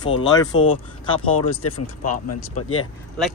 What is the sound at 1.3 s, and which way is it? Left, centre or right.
Speech, left.